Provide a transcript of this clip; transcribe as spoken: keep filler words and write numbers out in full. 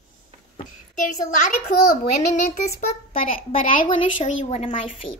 There's a lot of cool women in this book, but, but I want to show you one of my favorites.